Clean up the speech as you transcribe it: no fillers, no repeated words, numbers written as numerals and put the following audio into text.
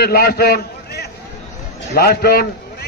Last round, last round.